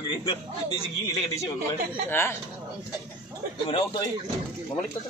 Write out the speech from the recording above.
Di si gili lang di siya magkuhan. Ha? Di mo na to eh. Mamalik to.